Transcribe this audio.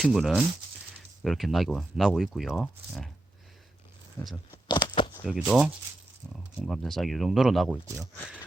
친구는 이렇게 나고 있고요. 예. 그래서 여기도 홍감자 싹이 이 정도로 나고 있고요.